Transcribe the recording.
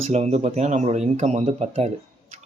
வந்து பார்த்திங்கன்னா நம்மளோட இன்கம் வந்து பத்தாது.